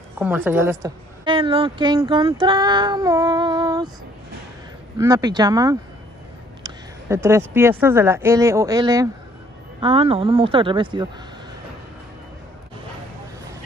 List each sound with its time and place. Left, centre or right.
0.2 s a woman's voice: centre
4.9 s a woman's voice: centre